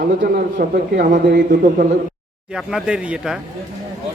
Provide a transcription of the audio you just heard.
আলোচনার সাপেক্ষে আমাদের এই দুটো কলেজ। আপনাদের ইয়েটা।